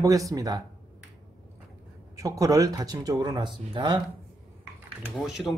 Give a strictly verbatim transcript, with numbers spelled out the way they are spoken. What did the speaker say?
보겠습니다. 초크를 닫힘 쪽으로 놨습니다. 그리고 시동.